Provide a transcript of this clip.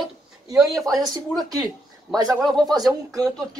E eu ia fazer esse muro aqui, mas agora eu vou fazer um canto aqui.